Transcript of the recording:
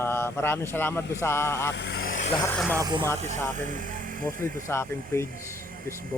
Maraming salamat do sa lahat ng mga bumati sa akin, mostly do sa aking page, Facebook.